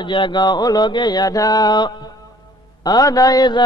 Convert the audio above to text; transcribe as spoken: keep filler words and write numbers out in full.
จกโอโลเกยถา อาตาอิส